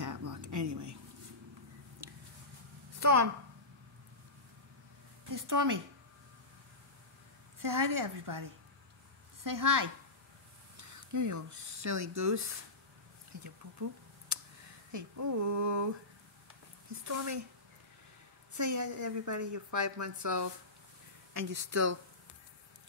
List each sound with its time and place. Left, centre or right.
0.0 s a sound: right
2.0 s a sound: right
5.3 s a woman's voice: right
7.6 s a woman's voice: right
14.9 s a woman's voice: right
16.9 s a woman's voice: right
18.5 s a woman's voice: right